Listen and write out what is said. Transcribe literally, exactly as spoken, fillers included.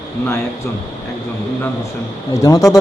না, একজন একজন ইমরান হোসেন। জনতা।